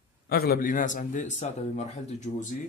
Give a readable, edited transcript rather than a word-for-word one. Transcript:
أغلب الإناث عندي لساتها بمرحلة الجهوزية.